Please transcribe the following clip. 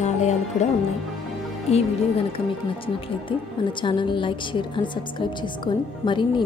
ఆలయాలు కూడా ఉన్నాయి. ఈ వీడియో కనుక మీకు నచ్చినట్లయితే మన channel like, share and subscribe చేసుకొని మరిన్ని.